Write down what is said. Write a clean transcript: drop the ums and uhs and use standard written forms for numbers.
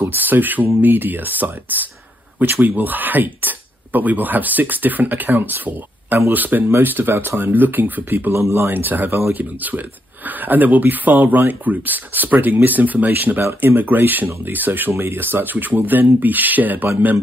Called social media sites, which we will hate, but we will have 6 different accounts for, and we'll spend most of our time looking for people online to have arguments with. And there will be far-right groups spreading misinformation about immigration on these social media sites, which will then be shared by members.